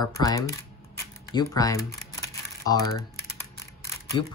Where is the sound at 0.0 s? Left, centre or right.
Centre.